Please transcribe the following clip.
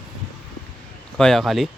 खय खाली.